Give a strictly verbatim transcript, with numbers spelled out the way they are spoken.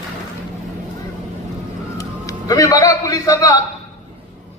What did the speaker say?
तुम्ही बघा पोलिसांना.